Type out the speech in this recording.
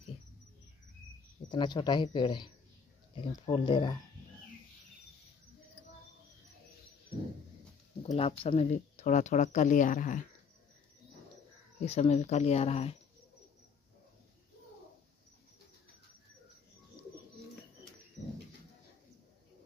इतना छोटा ही पेड़ है लेकिन फूल दे रहा है। गुलाब सब में भी थोड़ा थोड़ा कली आ रहा है, इस सब में भी कली आ रहा है।